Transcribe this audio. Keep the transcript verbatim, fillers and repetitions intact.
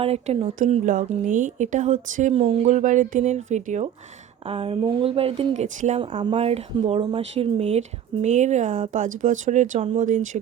আর একটা নতুন ব্লগ নিই। এটা হচ্ছে মঙ্গলবারের দিনের ভিডিও। আর মঙ্গলবারের দিন গেছিলাম আমার বড় মাসির মেয়ের মেয়ের পাঁচ বছরের জন্মদিন ছিল।